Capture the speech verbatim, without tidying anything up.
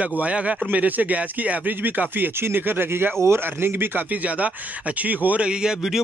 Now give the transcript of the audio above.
लगवाया है और मेरे से गैस की एवरेज भी काफ़ी अच्छी निकल रही है और अर्निंग भी काफ़ी ज़्यादा अच्छी हो रही है। वीडियो।